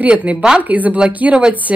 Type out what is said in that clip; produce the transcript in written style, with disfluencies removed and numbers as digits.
Конкретный банк и заблокировать.